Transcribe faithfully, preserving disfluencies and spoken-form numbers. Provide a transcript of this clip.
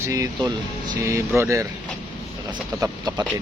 Si Tol, si brother, saka sa katap- kapatid.